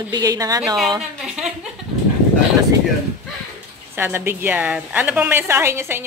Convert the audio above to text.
Nagbigay ng ano. Sana bigyan. Sana bigyan. Ano pang mensahe niyo sa inyo?